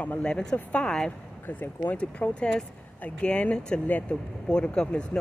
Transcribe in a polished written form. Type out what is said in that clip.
From 11 to 5, because they're going to protest again to let the Board of Governors know.